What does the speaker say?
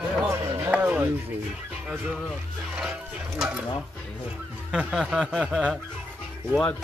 Easy. I don't know. Easy, no? What?